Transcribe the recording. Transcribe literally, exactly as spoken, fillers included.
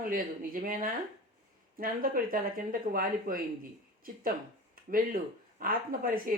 లేదు. నిజమేనా? నందకుడి తల కిందకు వాలిపోయింది. చిత్తం. వెళ్ళు. ఆత్మ పరిశీలన.